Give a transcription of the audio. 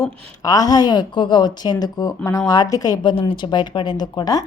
ఆదాయం ఎక్కువగా వచ్చేందుకు, మనం ఆర్థిక ఇబ్బందుల నుంచి బయటపడేందుకు కూడా.